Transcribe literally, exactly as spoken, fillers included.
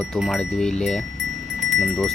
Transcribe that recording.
ಹೊತ್ತು ಮಾಡಿದ್ವಿ ಇಲ್ಲಿ ನಮ್ಮ ದೋಸ್ತ.